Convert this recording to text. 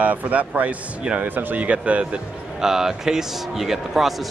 For that price, you know, essentially you get the case, you get the processor.